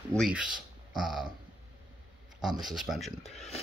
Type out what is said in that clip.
Leafs on the suspension.